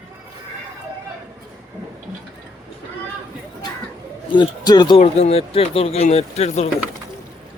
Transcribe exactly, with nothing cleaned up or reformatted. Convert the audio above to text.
Net എടുത്ത് കൊടുക്ക്, net എടുത്ത് കൊടുക്ക്, നെറ്റ് എടുത്ത് കൊടുക്ക്.